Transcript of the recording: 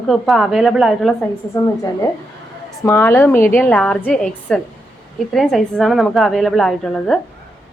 ഇപ്പോൾ അവൈലബിൾ ആയിട്ടുള്ള സൈസസ് എന്ന് വെച്ചാൽ small, medium, large, XL ഇത്രയും സൈസസാണ് നമുക്ക് അവൈലബിൾ ആയിട്ടുള്ളത്.